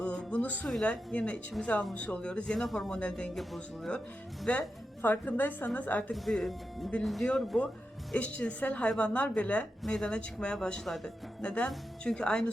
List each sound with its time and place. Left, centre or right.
0.0 s music: centre
0.9 s speech: left
2.6 s speech: centre
2.9 s speech: centre
4.5 s speech: left
5.0 s a woman's voice: left
6.1 s speech: centre
8.1 s speech: left
9.8 s a woman's voice: centre